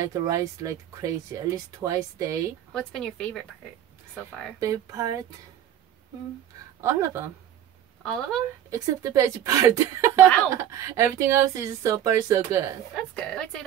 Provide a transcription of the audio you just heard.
Like rice like crazy, at least twice a day. What's been your favorite part so far? Favorite part? All of them. All of them? Except the veg part. Wow. Everything else is so far so good. That's good. I would say.